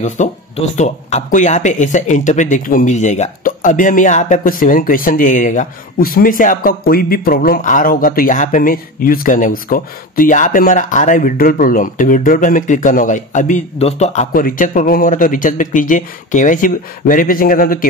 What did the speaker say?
दोस्तों आपको यहाँ पे ऐसा इंटरफेस देखने को मिल जाएगा। तो अभी हमें यहाँ पे आपको 7 क्वेश्चन दिया जाएगा, उसमें से आपका कोई भी प्रॉब्लम आ रहा होगा तो यहाँ पे हमें यूज करना है उसको। तो यहाँ पे हमारा आ रहा है विड्रॉल प्रॉब्लम, तो विड्रॉल पे हमें क्लिक करना होगा। अभी दोस्तों आपको रिचार्ज प्रॉब्लम हो रहा है तो रिचार्ज पे कीजिए, केवाईसी वेरिफिकेशन करना है तो।